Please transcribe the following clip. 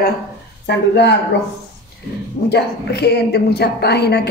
Saludarlos. Mucha gente, muchas páginas.